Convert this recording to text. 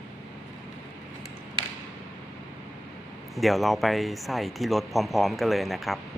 เดี๋ยวเราไปใส่ที่รถพร้อมๆกันเลยนะครับ